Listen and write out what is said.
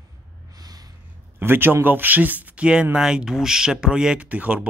Wyciągał wszystkie najdłuższe projekty.